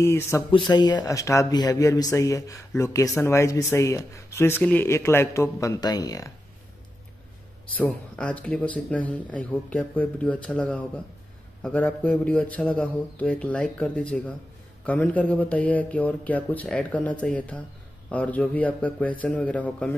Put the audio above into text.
सब कुछ सही है, स्टाफ बिहेवियर भी सही है, लोकेशन वाइज भी सही है। सो इसके लिए एक लाइक तो बनता ही है। सो आज के लिए बस इतना ही। I hope कि आपको ये वीडियो अच्छा लगा होगा। अगर आपको ये वीडियो अच्छा लगा हो तो एक लाइक कर दीजिएगा, कमेंट करके बताइएगा कि और क्या कुछ ऐड करना चाहिए था, और जो भी आपका क्वेश्चन वगैरह हो कमेंट।